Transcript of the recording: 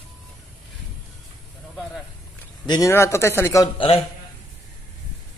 Di nyo na lang ito tayo sa likod. Aray.